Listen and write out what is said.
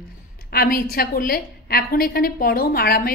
আমি ইচ্ছা করলে এখন এখানে পরম আরামের।